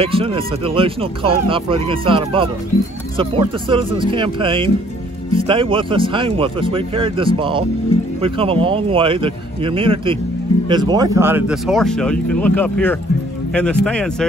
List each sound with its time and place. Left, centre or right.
0.0 s speech: centre